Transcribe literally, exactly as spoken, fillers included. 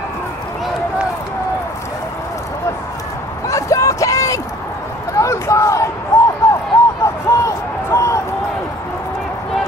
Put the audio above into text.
Come on, go, King! Arthur, Arthur, talk, talk!